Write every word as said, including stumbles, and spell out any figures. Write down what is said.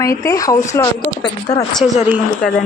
అయితే హౌస్లో అయితే ఒక పెద్ద రచ్చ జరిగింది కదండి.